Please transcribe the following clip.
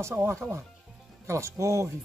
Nossa horta lá. Aquelas couve.